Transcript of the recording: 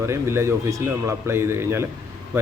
പറയും. വില്ലേജ് ഓഫീസിൽ നമ്മൾ അപ്ലൈ ചെയ്ത് കഴിഞ്ഞാൽ.